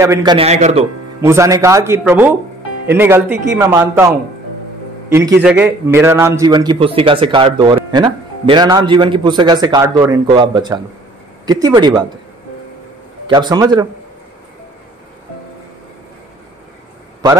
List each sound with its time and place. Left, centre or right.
0.0 s a man's voice: centre
1.2 s a man's voice: centre
5.1 s a man's voice: centre
13.3 s a man's voice: centre